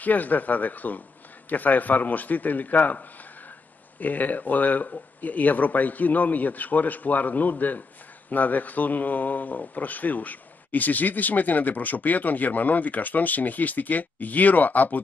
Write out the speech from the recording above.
Ποιες δεν θα δεχθούν και θα εφαρμοστεί τελικά οι ευρωπαϊκοί νόμοι για τις χώρες που αρνούνται να δεχθούν προσφύγους. Η συζήτηση με την αντιπροσωπεία των Γερμανών δικαστών συνεχίστηκε γύρω από